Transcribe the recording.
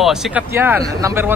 Oh, sikat yan. Number 1.